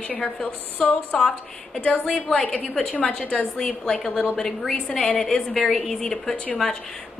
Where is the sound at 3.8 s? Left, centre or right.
Centre.